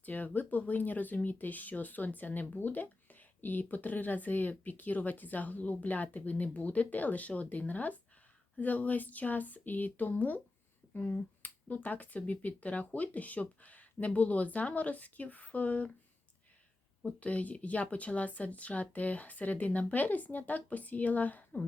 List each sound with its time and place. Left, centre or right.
0.0 s speech: left
17.1 s speech: left